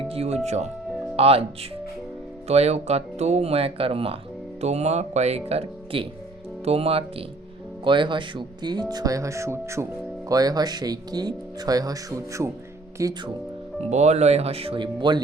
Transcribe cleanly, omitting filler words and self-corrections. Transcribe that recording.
জ আজ, তয়কা তো ময়াকার মা, তোমা কয়েকার কে, তোমাকে, কয় হসু কি ছয় হসু ছু, কয় হসেই কি ছয় হসু ছু, কিছু, বলয় হসই বলে।